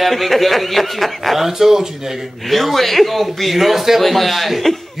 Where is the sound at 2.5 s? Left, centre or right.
Centre.